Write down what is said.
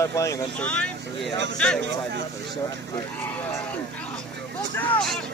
Playing and then third. Yeah, second side B first.